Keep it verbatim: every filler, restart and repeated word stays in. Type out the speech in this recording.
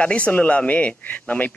கதை சொல்லலாமே. நம்மை.